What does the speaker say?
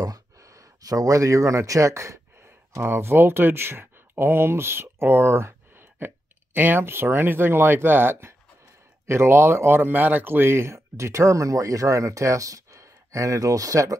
So whether you're going to check voltage, ohms, or amps, or anything like that, it'll all automatically determine what you're trying to test, and it'll set.